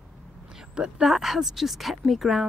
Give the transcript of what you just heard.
But that has just kept me grounded.